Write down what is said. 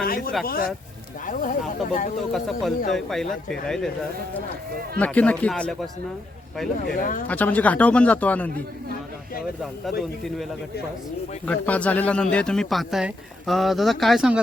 चांगलीच राखतात. आता बघू तो कसा पलतोय. पहिलाच फेर आहे त्याचा. नक्की. आल्यापासून पहिलाच फेर आहे. अच्छा, म्हणजे घाटावर पण जातो आनंदी. घाटावर झालता 2-3 वेळा गटपास. गटपास झालेला नंदी आहे, तुम्ही पाहताय. दादा, काय सांगाल?